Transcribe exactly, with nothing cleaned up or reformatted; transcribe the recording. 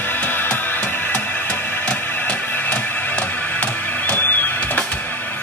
(no speech)